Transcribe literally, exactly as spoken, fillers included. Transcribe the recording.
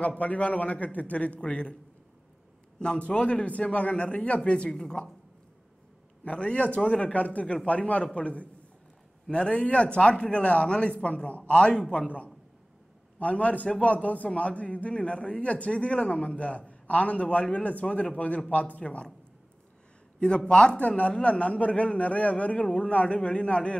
பணிவான வணக்கத்தை தெரிவித்துக் கொள்கிறேன். நாம் சோதிட விஷயமாக நிறைய பேசிக்கிட்டு இருக்கோம். நிறைய சோதிட கருத்துக்கள் பரிமாறப்படுது. நிறைய சாற்றுகளை அனலைஸ் பண்ணுறோம், ஆய்வு பண்ணுறோம். அது மாதிரி செவ்வாய் தோஷம் அது இதுன்னு நிறைய செய்திகளை நம்ம இந்த ஆனந்த வாழ்வியலில் சோதிட பகுதியில் பார்த்துட்டே வரோம். இதை பார்த்த நல்ல நண்பர்கள் நிறைய பேர்கள் உள்நாடு வெளிநாடு.